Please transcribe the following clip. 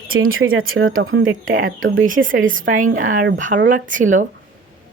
Change হয়ে যাচ্ছিল, তখন দেখতে এত বেশি স্যাটিসফাইং আর ভালো লাগছিল।